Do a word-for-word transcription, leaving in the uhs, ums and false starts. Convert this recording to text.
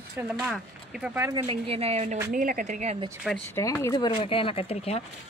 வந்தோமா. இப்போ பாருங்கள், இந்த இங்கே நான் ஒரு நீல கத்திரிக்காய் இருந்துச்சு, பறிச்சுட்டேன். இது ஒரு வகையான கத்திரிக்காய்.